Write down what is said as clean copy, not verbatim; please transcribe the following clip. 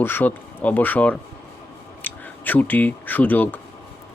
ফুরসত, অবসর, ছুটি, সুযোগ।